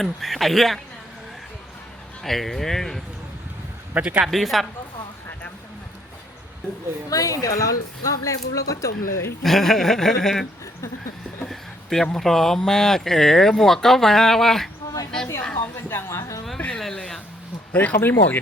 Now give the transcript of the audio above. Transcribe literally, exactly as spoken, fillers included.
ไอ้เหี้ย เออ บรรยากาศดีสัตว์ ก็พอขาดำช่างมัน ไม่เดี๋ยวเรารอบแรกปุ๊บเราก็จมเลย เตรียมพร้อมมาก เออ หมวกก็มาว่ะ ทำไมเขาเตรียมพร้อมกันจังวะไม่มีอะไรเลยอ่ะ เฮ้ยเขามีหมวกอยู่